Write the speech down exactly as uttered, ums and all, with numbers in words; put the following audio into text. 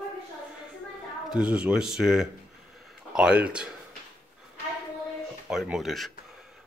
Das ist alles äh, alt. Altmodisch. Altmodisch.